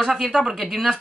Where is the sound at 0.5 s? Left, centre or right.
Centre.